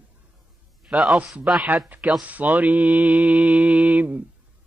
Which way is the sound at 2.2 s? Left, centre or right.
Right.